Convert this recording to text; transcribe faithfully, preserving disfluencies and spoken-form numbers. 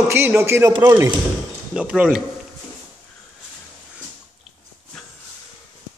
Key, no key, no problem. No problem.